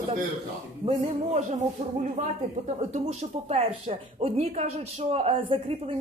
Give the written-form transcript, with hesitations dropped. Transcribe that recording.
ТРК. Ми не можемо формулювати, тому що, по-перше, одні кажуть, що закріплення.